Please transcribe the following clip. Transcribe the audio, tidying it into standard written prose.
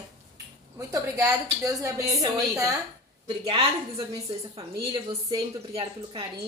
Muito obrigada, que Deus lhe abençoe, tá? Obrigada, que Deus abençoe sua família, você, muito obrigada pelo carinho.